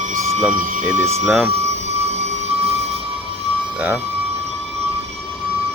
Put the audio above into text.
Islam in Islam. Yeah.